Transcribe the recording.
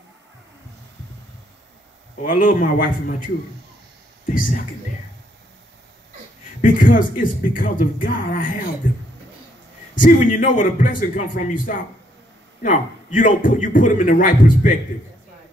Oh, I love my wife and my children. They secondary. Because it's because of God I have them. See, when you know where the blessing comes from, you stop. No, you don't put, you put them in the right perspective.